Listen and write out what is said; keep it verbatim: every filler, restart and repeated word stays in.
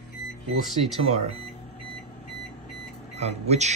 We'll see tomorrow on which.